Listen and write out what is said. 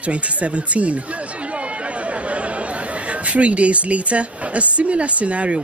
2017. 3 days later, a similar scenario